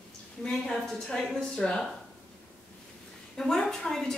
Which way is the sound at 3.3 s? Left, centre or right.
Centre.